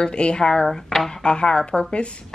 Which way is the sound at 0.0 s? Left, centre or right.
Left.